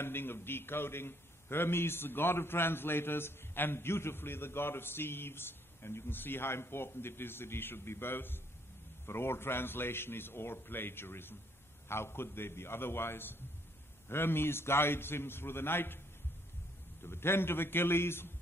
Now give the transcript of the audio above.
Of decoding, Hermes, the god of translators, and beautifully the god of sieves, and you can see how important it is that he should be both, for all translation is all plagiarism. How could they be otherwise? Hermes guides him through the night to the tent of Achilles.